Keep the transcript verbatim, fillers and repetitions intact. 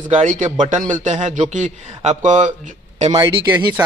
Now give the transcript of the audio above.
इस गाड़ी के बटन मिलते हैं जो कि आपको M I D के ही।